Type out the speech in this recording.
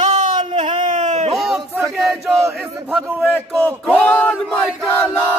है। रोक सके जो इस भगवे को कौन माई का लाल।